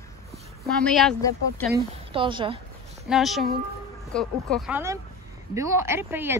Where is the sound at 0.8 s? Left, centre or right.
Centre.